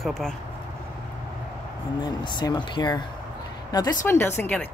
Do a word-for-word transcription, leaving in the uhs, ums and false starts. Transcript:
Copa. And then the same up here. Now this one doesn't get a